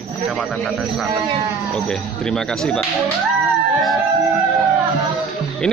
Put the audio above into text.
Kecamatan Klaten Selatan. Oke, terima kasih, Pak. Ini.